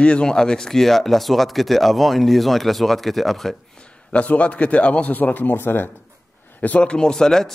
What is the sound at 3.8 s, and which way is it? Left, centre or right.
A man's voice, left.